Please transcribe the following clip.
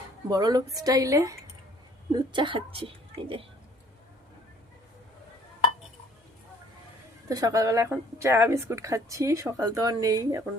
বড় লোক স্টাইলে দুধ চা খাচ্ছি, এই যে। তো সকালবেলা এখন চা বিস্কুট খাচ্ছি, সকাল তো আর নেই, এখন।